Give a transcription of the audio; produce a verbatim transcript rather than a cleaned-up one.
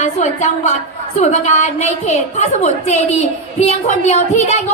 ส่วนจังหวัดสมุทรปราการในเขตพระสมุทรเจดีย์เพียงคนเดียวที่ได้งบ